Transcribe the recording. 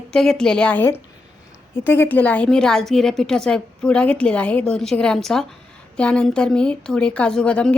ते घेतलेले आहेत. इथे घेतलेला आहे मी राजगिरा पिठाचा पुडा घेतलेला आहे 200 ग्रॅमचा. त्यानंतर मी थोडे काजू बदाम.